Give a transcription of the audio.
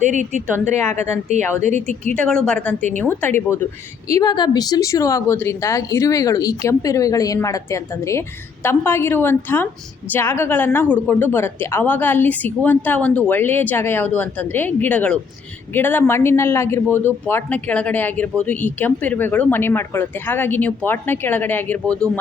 ರೀತಿ ತೊಂದರೆ ಆಗದಂತೆ, ಯಾವುದೇ ರೀತಿ ಕೀಟಗಳು ಬರದಂತೆ ನೀವು ತಡಿಬೋದು. ಇವಾಗ ಬಿಸಿಲು ಶುರು ಆಗೋದ್ರಿಂದ ಇರುವೆಗಳು, ಈ ಕೆಂಪು ಇರುವೆಗಳು ಏನು ಮಾಡುತ್ತೆ ಅಂತಂದರೆ ತಂಪಾಗಿರುವಂಥ ಜಾಗಗಳನ್ನು ಹುಡ್ಕೊಂಡು ಬರುತ್ತೆ. ಆವಾಗ ಅಲ್ಲಿ ಸಿಗುವಂಥ ಒಂದು ಒಳ್ಳೆಯ ಜಾಗ ಯಾವುದು ಅಂತಂದರೆ ಗಿಡಗಳು. ಗಿಡದ ಮಣ್ಣಿನಲ್ಲಾಗಿರ್ಬೋದು, ಪಾಟ್ನ ಕೆಳಗಡೆ ಆಗಿರ್ಬೋದು, ಈ ಕೆಂಪು ಇರುವೆಗಳು ಮನೆ ಮಾಡ್ಕೊಳ್ಳುತ್ತೆ. ಹಾಗಾಗಿ ನೀವು ಪಾಟ್ನ ಕೆಳಗಡೆ ಆಗಿರ್ಬೋದು.